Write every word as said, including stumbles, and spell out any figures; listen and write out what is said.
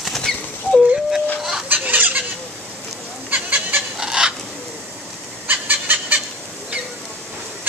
(no speech)